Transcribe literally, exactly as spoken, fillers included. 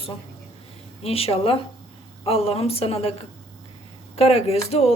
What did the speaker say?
İnşallah Allah'ım sana da kara gözlü.